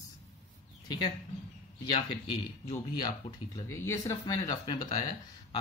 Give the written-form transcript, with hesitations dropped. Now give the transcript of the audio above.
ठीक है, या फिर ए, जो भी आपको ठीक लगे। ये सिर्फ मैंने रफ में बताया है।